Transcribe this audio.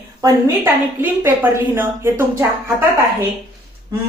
पण नीट आणि clean paper लिहिणं हे तुमच्या हातात आहे.